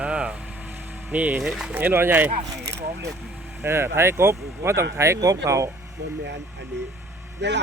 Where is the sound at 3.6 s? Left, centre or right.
Right.